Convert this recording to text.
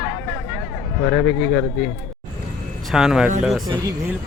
बऱ्यापैकी गर्दी, छान वाटलं असं.